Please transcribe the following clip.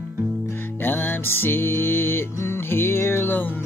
Now I'm sitting here alone.